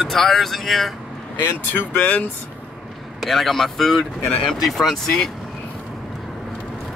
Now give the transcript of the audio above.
The tires in here and two bins, and I got my food and an empty front seat.